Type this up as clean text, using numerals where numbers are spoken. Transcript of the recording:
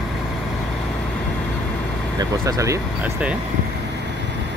Le cuesta salir a este, ¿eh?